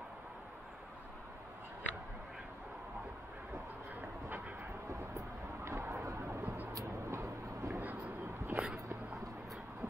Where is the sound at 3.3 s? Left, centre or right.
Right.